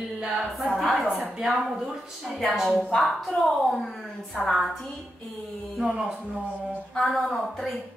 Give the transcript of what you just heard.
Quanti pezzi abbiamo dolci? Abbiamo 4 salati e... No, sono... Ah no, 3.